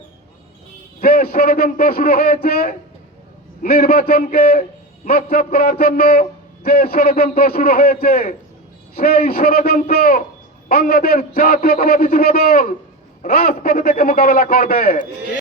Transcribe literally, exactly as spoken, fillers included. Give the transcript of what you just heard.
যে ষড়যন্ত্র শুরু হয়েছে, নির্বাচনকে নস্যাৎ করার জন্য যে ষড়যন্ত্র শুরু হয়েছে, সেই ষড়যন্ত্র বাংলাদেশ জাতীয়তাবাদী যুবদল রাজপথে থেকে মোকাবেলা করবে।